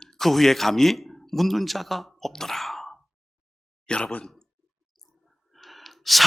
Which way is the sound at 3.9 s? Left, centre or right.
Centre.